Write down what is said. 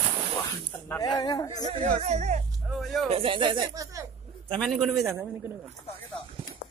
Wah, tenan. Ayo, ayo. Sik, sik, sik, sik. Sampeyan ning kono pisan, sampeyan ning kono.